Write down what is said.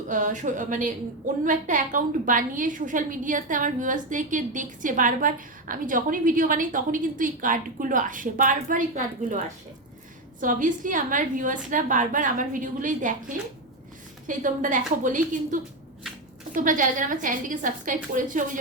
মানে অন্য একটা অ্যাকাউন্ট বানিয়ে সোশ্যাল মিডিয়াতে আমার ভিউয়ার্সদেরকে দেখছে বারবার। আমি যখনই ভিডিও বানাই তখনই কিন্তু এই কার্ডগুলো আসে, বারবার এই কার্ডগুলো আসে। সো অবভিয়াসলি আমার ভিউয়ার্সরা বারবার আমার ভিডিওগুলোই দেখে, সেই তোমরা দেখো বলেই কিন্তু তোমরা যারা যারা আমার চ্যানেলটিকে সাবস্ক্রাইব করেছো, ওই।